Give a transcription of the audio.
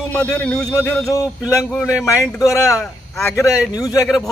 News ମାଧ୍ୟମରେ ଯୋଉ ପିଲାଙ୍କୁ ମାଇଣ୍ଡ ଦ୍ୱାରା ଆଗରେ ନ୍ୟୁଜ୍ ଆଗରେ।